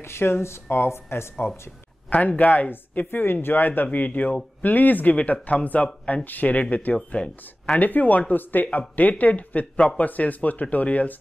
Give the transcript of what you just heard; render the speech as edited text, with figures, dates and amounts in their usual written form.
Sections of sObject. And guys, if you enjoyed the video, please give it a thumbs up and share it with your friends. And if you want to stay updated with proper Salesforce tutorials,